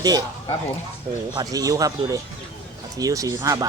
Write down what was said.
ดิ ครับผม โอ้โหผัดซีอิ๊วครับดูดิ ผัดซีอิ๊ว45 บาท